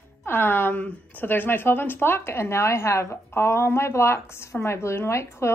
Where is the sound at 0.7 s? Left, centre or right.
Left.